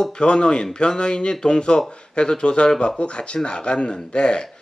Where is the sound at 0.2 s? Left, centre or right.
Left.